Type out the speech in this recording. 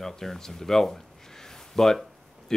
Out there and some development. But